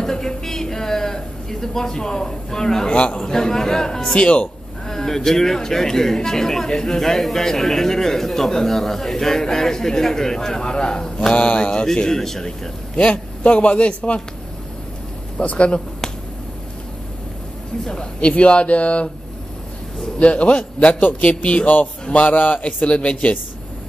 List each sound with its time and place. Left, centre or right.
0.0 s a sound: centre
3.0 s speech: left
4.1 s a man's voice: left
4.8 s speech: centre
12.9 s a man's voice: left
15.4 s a man's voice: left
18.2 s a man's voice: left
20.2 s a man's voice: left
22.1 s a man's voice: left